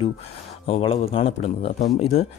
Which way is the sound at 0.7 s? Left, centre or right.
Left.